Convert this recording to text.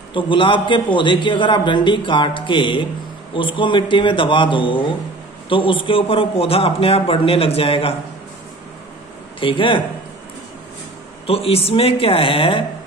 तो गुलाब के पौधे की अगर आप डंडी काट के उसको मिट्टी में दबा दो तो उसके ऊपर वो पौधा अपने आप बढ़ने लग जाएगा, ठीक है। तो इसमें क्या है?